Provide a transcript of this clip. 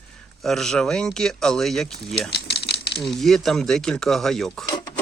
Ржавенькі, але як є. Є там декілька гайок.